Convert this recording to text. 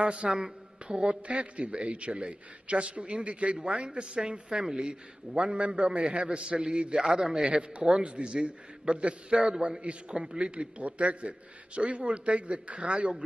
Are some protective HLA, just to indicate why in the same family one member may have SLE, the other may have Crohn's disease, but the third one is completely protected. So if we will take the